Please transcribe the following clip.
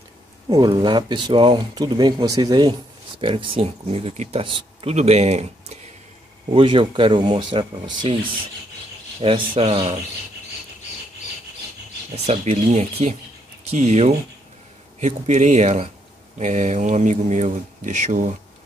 Olá pessoal, tudo bem com vocês aí? Espero que sim, comigo aqui tá tudo bem. Hoje eu quero mostrar para vocês essa abelhinha aqui, que eu recuperei ela. Um amigo meu deixou.